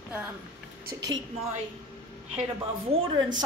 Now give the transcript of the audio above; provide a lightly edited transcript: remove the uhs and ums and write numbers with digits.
to keep my head above water. And